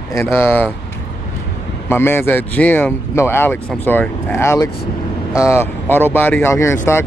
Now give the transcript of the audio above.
And my man's at Jim, no, Alex, I'm sorry. Alex Auto Body out here in Stockton.